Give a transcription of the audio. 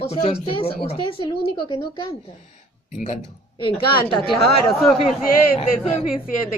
O sea, usted es el único que no canta. Encanto. Encanta, claro, suficiente, suficiente.